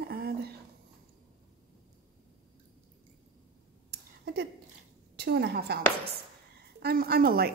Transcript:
I did 2.5 ounces. I'm a light